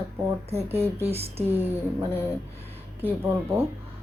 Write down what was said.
পর থেকেই বৃষ্টি, মানে কি বলবো।